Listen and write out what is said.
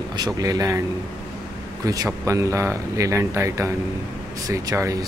Ashok Leyland, 1956ला Leyland Titan, 46.